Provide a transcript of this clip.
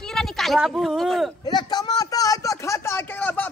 कीड़ा निकाले बाबू। अरे कमाता है तो खाता है, केकरा बाप।